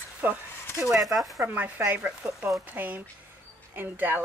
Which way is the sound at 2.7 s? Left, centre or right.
Right.